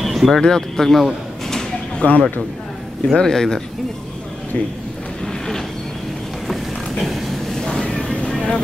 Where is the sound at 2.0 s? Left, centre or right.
Left.